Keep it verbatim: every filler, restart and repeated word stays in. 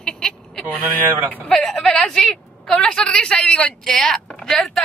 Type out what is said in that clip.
Con una niña de brazo. Pero, pero así, con una sonrisa, y digo, yeah, ya está.